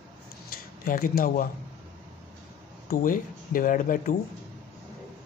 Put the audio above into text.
तो यहाँ कितना हुआ, 2a divide by 2।